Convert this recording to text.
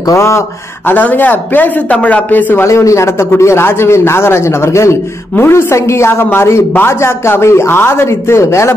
அதாவதுங்க, பேசு தமிழா பேசு வலையொலி நடத்தக்கூடிய ராஜவேல் நாகராஜன் அவர்கள் முழு சங்கியாக மாறி பாஜகவை ஆதரித்து வேலை